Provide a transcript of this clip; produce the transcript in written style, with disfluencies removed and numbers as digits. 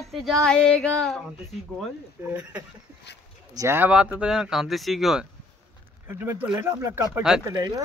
जाएगा। कहाँ से सीख गो? जय बात है तो यार, कहाँ से सीख गयो है? फिर तुम्हें तो लेना अपना का पैसा चलेगा।